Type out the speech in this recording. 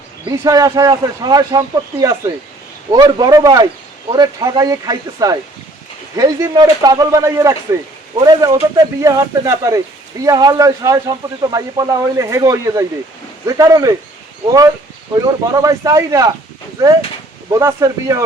বিষয় আশায় আছে, সহায় সম্পত্তি আছে। ওর বড় ভাই ওরে ঠগাইয়ে খাইতে চায়, সেই জন্য ওরে পাগল বানাইয়ে রাখছে। ওরে ওটাতে বিয়ে হতে না পারে, বিয়ে হলে ওই সহায় সম্পত্তি তো মাইয়ে পলা হইলে হেগো হইয়ে যাইবে। যে কারণে ওর বড় ভাই চাই না যে বোদাসের বিয়ে হোক।